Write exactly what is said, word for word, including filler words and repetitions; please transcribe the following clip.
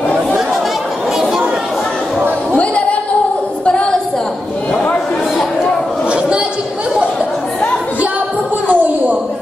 Ми даремно збиралися. Значить, ми я пропоную.